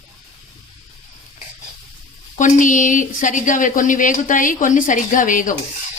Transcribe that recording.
కొన్ని సరిగ్గా కొన్ని వేగుతాయి, కొన్ని సరిగ్గా వేగవు.